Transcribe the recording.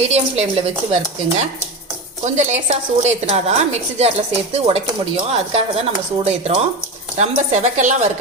Medium ஃப்ளேமில் வச்சு வறுத்துக்குங்க. கொஞ்சம் லேசாக சூடேற்றினா தான் மிக்ஸி ஜாரில் சேர்த்து உடைக்க முடியும். அதுக்காக தான் நம்ம சூடேற்றுறோம். ரொம்ப செவக்கெல்லாம் வறுக்க.